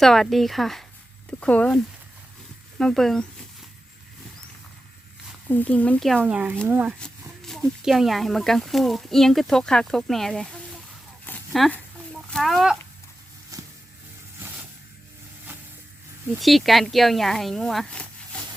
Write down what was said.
สวัสดีค่ะ ทุกคน มาเบิง กุ้งกิ่งมันเกี่ยวหญ้าให้งัว มันเกี่ยวหญ้าให้มันกังฟูเอียงคือทกคักทกแหน่เลย ฮะ เขา วิธีการเกี่ยวหญ้าให้งัว